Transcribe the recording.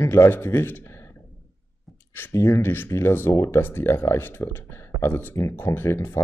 Gleichgewicht spielen die Spieler so, dass die erreicht wird. Also im konkreten Fall.